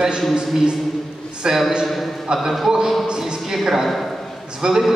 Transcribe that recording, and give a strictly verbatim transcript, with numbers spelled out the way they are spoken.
Забезпеченість міст, селищ, а також сільських рад. З великою